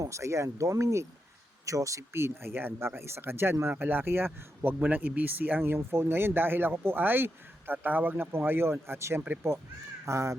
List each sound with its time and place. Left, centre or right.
0.0 s speech: right
2.1 s speech: right
4.7 s speech: right